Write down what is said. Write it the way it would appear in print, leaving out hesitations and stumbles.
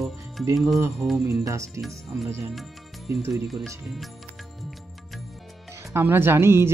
Bengal home industries আমরা জানি তিনি তৈরি করেছিলেন। আমরা জানি যে।